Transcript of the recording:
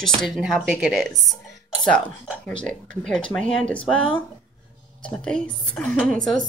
Interested in how big it is. So here's it compared to my hand as well, to my face. So